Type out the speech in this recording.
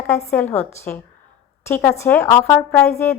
টাকায় সেল হচ্ছে। ঠিক আছে, অফার প্রাইজে।